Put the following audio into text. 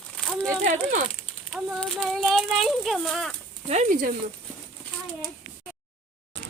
Yeter değil mi? Ama ben vermeyeceğim ha. Vermeyeceğim mi? Hayır.